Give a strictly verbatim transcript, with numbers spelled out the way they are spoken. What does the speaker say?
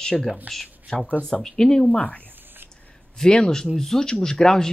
chegamos, já alcançamos, em nenhuma área. Vênus nos últimos graus de